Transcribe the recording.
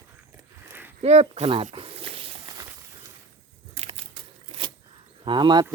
เจ็บขนาด หามา